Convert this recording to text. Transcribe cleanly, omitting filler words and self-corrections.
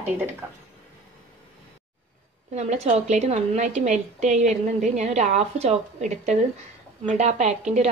ചെയ്തെടുക്കാം. അപ്പോൾ നമ്മളെ ചോക്ലേറ്റ് നന്നായിട്ട് മെൽറ്റായി വരുന്നുണ്ട്. ഞാനൊരു ഹാഫ് എടുത്തത്, നമ്മളുടെ ആ പാക്കിന്റെ ഒരു